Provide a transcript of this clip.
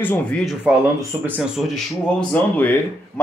Fiz um vídeo falando sobre sensor de chuva usando ele,